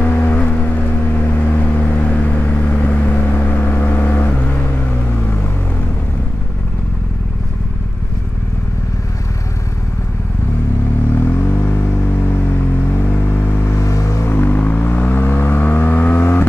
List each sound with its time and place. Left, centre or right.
0.0 s vehicle: left
11.1 s vehicle: left
13.7 s vehicle: left
14.2 s vehicle: left